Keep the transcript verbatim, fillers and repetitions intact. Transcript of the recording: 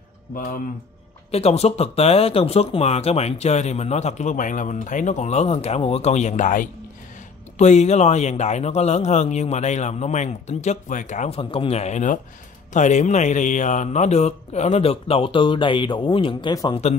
Và cái công suất thực tế, công suất mà các bạn chơi thì mình nói thật với các bạn là mình thấy nó còn lớn hơn cả một cái con dàn đại. Tuy cái loa dàn đại nó có lớn hơn nhưng mà đây là nó mang một tính chất về cả phần công nghệ nữa. Thời điểm này thì nó được nó được đầu tư đầy đủ những cái phần tinh.